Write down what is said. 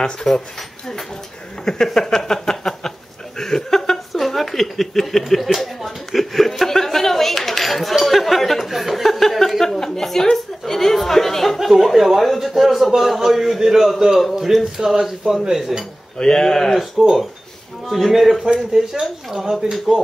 Mascot. So happy. I'm gonna wait until it hardens. Is yours? It is hardening. So yeah, why don't you tell us about how you did the Dream Scholarship fundraising? Oh yeah. In your school. So you made a presentation, or how did it go?